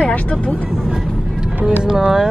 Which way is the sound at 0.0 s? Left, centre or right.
Left.